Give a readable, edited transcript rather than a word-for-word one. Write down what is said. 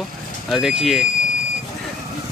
और देखिए।